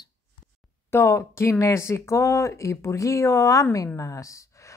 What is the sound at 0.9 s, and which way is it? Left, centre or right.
A woman's voice, left.